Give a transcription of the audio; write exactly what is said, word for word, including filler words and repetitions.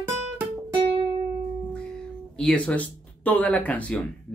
Y eso es toda la canción.